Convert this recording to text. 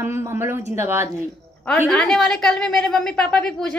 हम लोग जिंदाबाद हैं। और आने वाले कल में मेरे मम्मी पापा भी पूछ।